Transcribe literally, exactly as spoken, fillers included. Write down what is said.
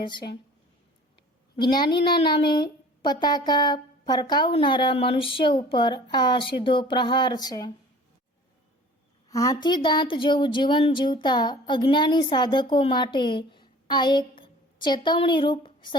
છે. જ્ઞાનીના નામે પતાકા ફરકાવનારા મનુષ્ય ઉપર આ સીધો પ્રહાર છે. હાથી દાંત જેવું જીવન જીવતા અજ્ઞાની સાધકો માટે આ એક ચેતવણીરૂપ.